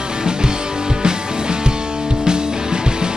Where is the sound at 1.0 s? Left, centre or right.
Centre.